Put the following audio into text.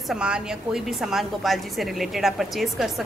सामान या कोई भी सामान गोपाल जी से रिलेटेड आप परचेज कर सकते।